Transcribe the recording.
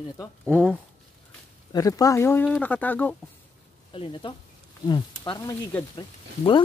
Ito? Oo. Ere pa, yo, nakatago. Alin ito? Mm. Parang mahigad, pre. Wala.